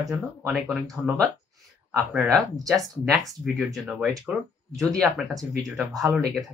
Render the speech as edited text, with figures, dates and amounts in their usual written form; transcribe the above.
জন্য অনেক অনেক ধন্যবাদ। আপনারা জাস্ট নেক্সট ভিডিওর জন্য ওয়েট করুন। যদি আপনার কাছে ভিডিওটা ভালো লেগে থাকে।